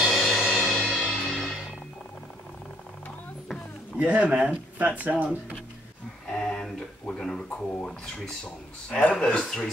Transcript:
Yeah, man, fat sound. And we're going to record 3 songs. Out of those 3